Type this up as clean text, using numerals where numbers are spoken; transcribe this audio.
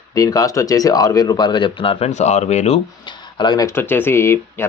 దీని కాస్ట్ వచ్చేసి 6,000 రూపాయలుగా చెప్తున్నారు ఫ్రెండ్స్, 6,000. అలాగే నెక్స్ట్ వచ్చేసి.